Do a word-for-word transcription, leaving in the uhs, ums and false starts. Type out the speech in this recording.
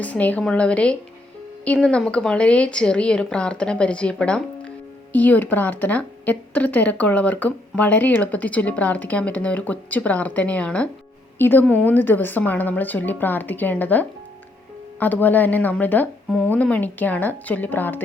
സ്നേഹമുള്ളവരെ, ഇന്ന് നമുക്ക് വളരെ ചെറിയൊരു പ്രാർത്ഥന പരിചയപ്പെടാം. ഈ ഒരു പ്രാർത്ഥന എത്ര തിരക്കുള്ളവർക്കും വളരെ എളുപ്പത്തിൽ ചൊല്ലി പ്രാർത്ഥിക്കാൻ പറ്റുന്ന ഒരു കൊച്ചു പ്രാർത്ഥനയാണ്. ഇത് മൂന്ന് ദിവസമാണ് നമ്മൾ ചൊല്ലി പ്രാർത്ഥിക്കേണ്ടത്. അതുപോലെ തന്നെ നമ്മളിത് മൂന്ന് മണിക്കാണ് ചൊല്ലി പ്രാർത്ഥിക്കുന്നത്.